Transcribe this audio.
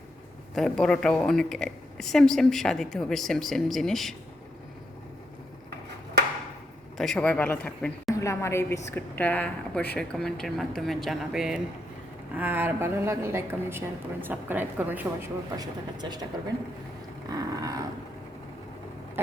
তাই বড়টাও অনেক same same স্বাদ দিতে হবে, সেম সেম জিনিস। তাই সবাই ভালো থাকবেন। হলো আমার এই বিস্কুটটা অবশ্যই কমেন্টের মাধ্যমে জানাবেন। আর ভালো লাগলে like, comment, share করবেন, সাবস্ক্রাইব করবেন, সবাই সবার পাশে থাকার চেষ্টা করবেন।